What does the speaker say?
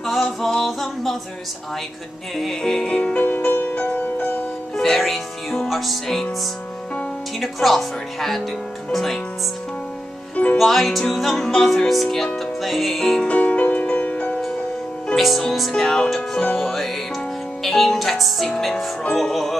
Of all the mothers I could name, very few are saints. Tina Crawford had complaints. Why do the mothers get the blame? Missiles now deployed, aimed at Sigmund Freud.